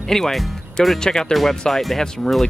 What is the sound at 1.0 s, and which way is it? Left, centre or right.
Speech, centre.